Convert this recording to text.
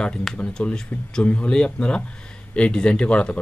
8 ইঞ্চি, মানে 40 ফিট জমি হলেই আপনারা এই ডিজাইনটি করাতে পারবেন।